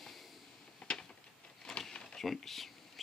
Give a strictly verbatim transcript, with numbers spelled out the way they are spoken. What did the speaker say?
Zoinks.